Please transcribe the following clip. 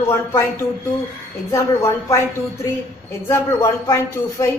1.22, example 1.23, example 1.25.